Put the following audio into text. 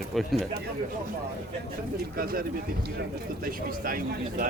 Po ile? Kilka zerwie tych piżaków tutaj świstają, gwizdają.